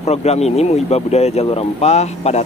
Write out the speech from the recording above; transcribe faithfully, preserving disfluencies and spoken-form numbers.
Program ini Muhibah Budaya Jalur Rempah pada